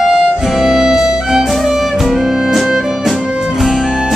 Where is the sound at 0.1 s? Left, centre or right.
Centre.